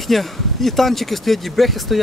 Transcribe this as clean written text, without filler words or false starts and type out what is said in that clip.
І танчики стоять, і бехи стоять.